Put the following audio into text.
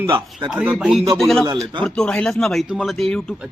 अरे त्यातल्या त्यात दोनदा भाई, तिथे गेला. बोलवायला आले. बरं, तो राहिलाच ना भाई, तुम्हाला ते युट्यूब.